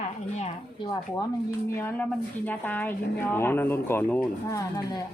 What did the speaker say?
ไอเนี่ยที่ว่าผัวมันยิงเมียมันแล้วมันกินยาตายยิงเมีย อ๋อนั่นรุ่นก่อนโน่น นั่นแหละ